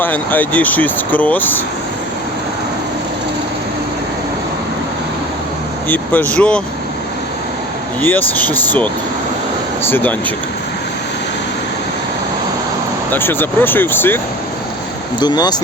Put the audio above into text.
ID6 Cross і Peugeot ES 600 седанчик. Так що запрошую всіх до нас.